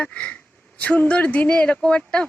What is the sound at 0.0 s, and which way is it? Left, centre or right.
Speech, centre.